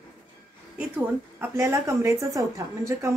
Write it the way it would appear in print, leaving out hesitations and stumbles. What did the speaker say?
इथून आपल्याला कमरेचा चौथा म्हणजे.